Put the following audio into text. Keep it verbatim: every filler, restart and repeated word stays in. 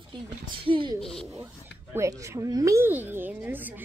Fifty-two, which means.